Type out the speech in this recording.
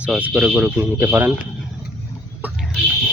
Choice করে গরু কিনে নিতে পারেন।